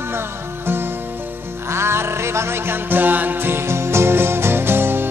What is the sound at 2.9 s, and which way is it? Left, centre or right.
Music, right.